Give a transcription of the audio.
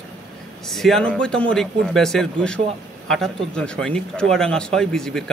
96তম recruit ব্যাচের 278 জন সৈনিক চুয়াডাঙ্গা 6 বিজিবির।